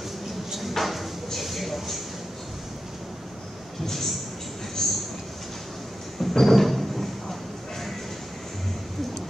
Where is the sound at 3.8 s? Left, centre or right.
Centre.